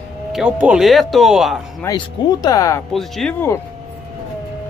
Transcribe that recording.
Que é o Poleto, na escuta, positivo.